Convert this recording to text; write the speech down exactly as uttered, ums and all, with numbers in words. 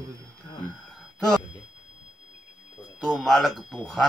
तो तू मालक तू खान।